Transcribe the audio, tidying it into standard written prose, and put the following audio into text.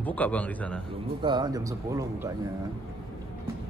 Buka, Bang, di sana. Belum buka, jam 10 bukanya.